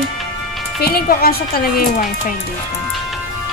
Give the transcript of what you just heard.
Feeling ko kasya talaga yung wifi dito.